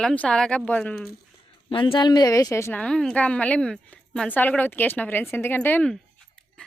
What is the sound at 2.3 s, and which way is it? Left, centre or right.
Speech, left.